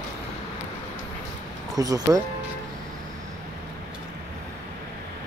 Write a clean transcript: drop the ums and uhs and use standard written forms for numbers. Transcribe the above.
Kuzovi.